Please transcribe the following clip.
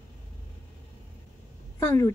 放入。